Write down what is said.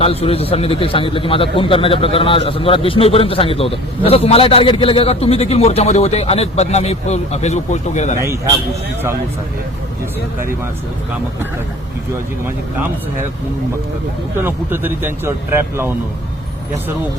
काल सुरेश धसांनी देखील सांगितलं की माझा खून करण्याच्या प्रकरणासंदर्भात बिश्नोईपर्यंत सांगितलं होतं. तसं तुम्हाला टार्गेट केलं गेलं का? तुम्ही देखील मोर्चामध्ये होते, अनेक बदनामी, फेसबुक पोस्ट वगैरे झाल्या. नाही, ह्या गोष्टी चालूच आहेत. जे सहकारी माझ्यासोबत कामं करतात की जेव्हा जे माझे काम सहाय्यक म्हणून बघतात, कुठं ना कुठं तरी त्यांच्यावर ट्रॅप लावणं, या सर्व.